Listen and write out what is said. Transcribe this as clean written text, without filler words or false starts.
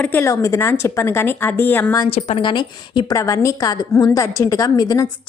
ఎక్కడికి వెళ్ళావు మిథున అని చెప్పాను కానీ అది అమ్మ అని చెప్పాను కానీ ఇప్పుడు అవన్నీ కాదు, ముందు అర్జెంటుగా మిథున.